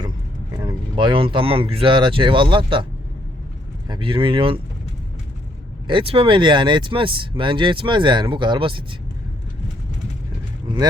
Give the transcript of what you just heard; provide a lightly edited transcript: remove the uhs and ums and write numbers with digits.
Yani Bayon tamam, güzel araç eyvallah da. Ya 1 milyon etmemeli yani, etmez. Bence etmez yani, bu kadar basit. Ne